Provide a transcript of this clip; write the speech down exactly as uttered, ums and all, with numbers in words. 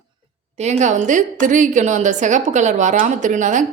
தேங்காய் வந்து திருகிக்கணும். அந்த சிகப்பு கலர் வராமல் திருகினா தான்.